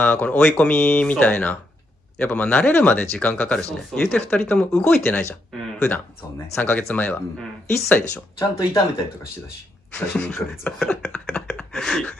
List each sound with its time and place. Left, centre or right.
0.0 s speech: centre
8.4 s speech: centre
9.9 s a sound: centre